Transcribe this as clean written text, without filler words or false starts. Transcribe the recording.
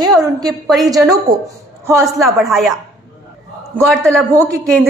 और उनके परिजनों को हौसला बढ़ाया। गौरतलब हो कि केंद्रीय।